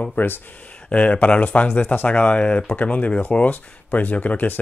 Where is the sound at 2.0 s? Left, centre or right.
Left.